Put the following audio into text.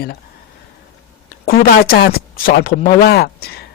แหละ ครูบาอาจารย์สอนผมมาว่า